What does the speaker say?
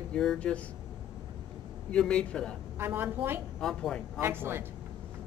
You're made for that. I'm on point? On point. On Excellent. Point.